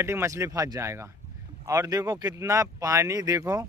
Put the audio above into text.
मछली फंस जाएगा। और देखो कितना पानी, देखो।